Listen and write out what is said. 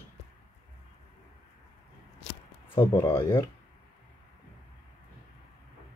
فبراير.